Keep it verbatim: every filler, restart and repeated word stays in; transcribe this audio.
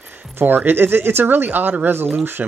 For it, it, it's a really odd resolution.